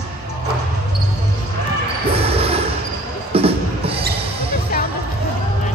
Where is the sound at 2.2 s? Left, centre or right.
Centre.